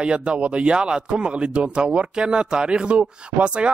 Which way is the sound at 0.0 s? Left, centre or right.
Centre.